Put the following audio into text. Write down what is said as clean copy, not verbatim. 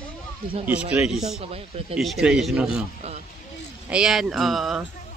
Scratch. Scratch, no. Oh. Ayan, oh.